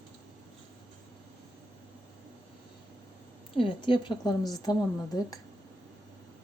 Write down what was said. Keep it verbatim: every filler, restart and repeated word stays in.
Evet, yapraklarımızı tamamladık.